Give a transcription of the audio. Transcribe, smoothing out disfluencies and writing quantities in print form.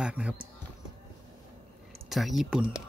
ากนะครับ จากญี่ปุ่น